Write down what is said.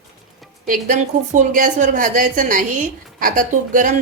एकदम खूप फुल गॅसवर भाजायचं नाही. आता तूप गरम.